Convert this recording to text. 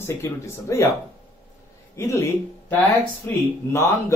Securities ಅಂದ್ರೆ ಯಾವುದು? ಇಲ್ಲಿ ಟ್ಯಾಕ್ಸ್ ಫ್ರೀ ನಾನ್.